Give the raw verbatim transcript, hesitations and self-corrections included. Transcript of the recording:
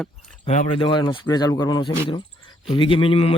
હવે આપણે દવાનો સ્પ્રે ચાલુ કરવાનો છે મિત્રો. તો વીઘે મિનિમમ.